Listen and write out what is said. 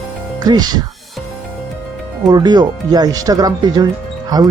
क्रिश ओरडिओ या इंस्टाग्राम पेजवरून हा.